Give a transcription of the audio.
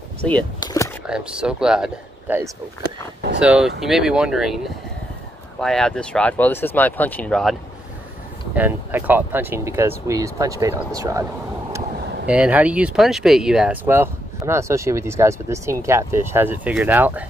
See ya. I am so glad that is over. So you may be wondering why I have this rod. Well, this is my punching rod, and I call it punching because we use punch bait on this rod. And how do you use punch bait, you ask? Well, I'm not associated with these guys, but this Team Catfish has it figured out.